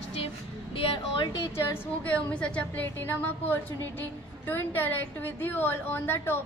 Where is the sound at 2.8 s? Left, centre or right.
Left.